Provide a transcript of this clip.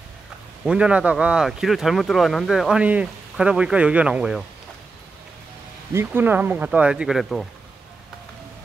운전하다가 길을 잘못 들어왔는데 아니 가다 보니까 여기가 나온 거예요. 입구는 한번 갔다 와야지 그래도.